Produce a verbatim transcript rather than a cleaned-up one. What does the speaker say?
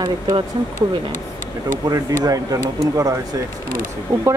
দেখতে পাচ্ছেন খুবই নাইস। এটা উপরের ডিজাইনটা নতুন করা হয়েছে, এক্সক্লুসিভ। উপরে।